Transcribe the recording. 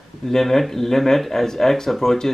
Limit as x approaches